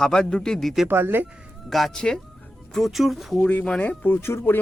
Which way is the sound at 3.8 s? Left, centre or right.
Left.